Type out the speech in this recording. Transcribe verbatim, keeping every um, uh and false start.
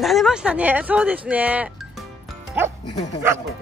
慣れましたね。そうですね。